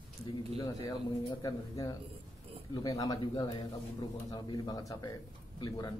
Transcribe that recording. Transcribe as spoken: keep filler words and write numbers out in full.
Jadi juga nggak sih El mengingatkan, maksudnya lumayan lama juga lah ya kamu berhubungan sama Billy banget sampai liburan.